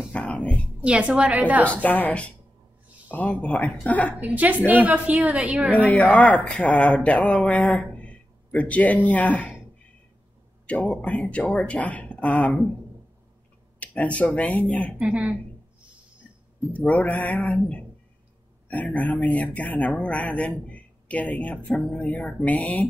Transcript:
County. Yeah, so what are With the those? stars. Oh boy. Just name a few that you New remember. York, Delaware, Virginia, Georgia, Pennsylvania, Rhode Island. I don't know how many I've gotten. Rhode Island, getting up from New York, Maine.